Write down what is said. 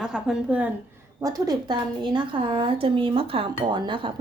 นะคะเพื่อนๆ วัตถุดิบตามนี้นะคะ จะมีมะขามอ่อนนะคะ